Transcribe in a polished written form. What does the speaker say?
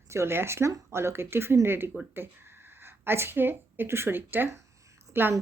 চলে আসলাম অলোকের tiffin ready করতে। আজকে একটু শরীরটা ক্লান্ত।